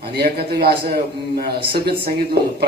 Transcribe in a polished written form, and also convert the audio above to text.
आणि एका तर असं सभेत सांगितलं होतं.